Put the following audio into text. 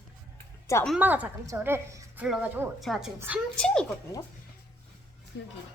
자, 엄마가 잠깐 저를 불러가지고 제가 지금 3층이거든요. 여기.